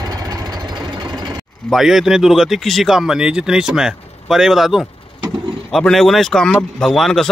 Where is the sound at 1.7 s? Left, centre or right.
Centre.